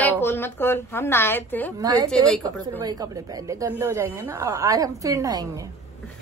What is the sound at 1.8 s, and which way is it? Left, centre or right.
Speech, centre.